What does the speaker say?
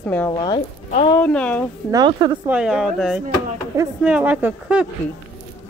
Smell like? Oh no, no to the sleigh all day. It smell like a cookie.